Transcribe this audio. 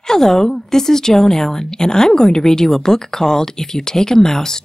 Hello, this is Joan Allen, and I'm going to read you a book called If You Take a Mouse